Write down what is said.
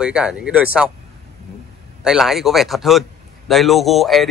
Với cả những cái đời sau. Tay lái thì có vẻ thật hơn. Đây logo.